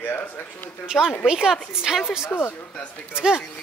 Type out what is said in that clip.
John, wake up. It's time for school. Let's go.